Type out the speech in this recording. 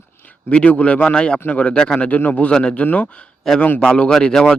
ভিডিওগুলো বানাই আপনার করে দেখানোর জন্য, বোঝানোর জন্য এবং ভালো গাড়ি দেওয়ার।